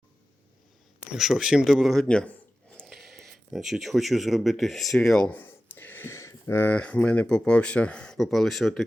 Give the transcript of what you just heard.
Ну що, всім доброго дня. Значить, хочу зробити серіал. У мене попалися отакі.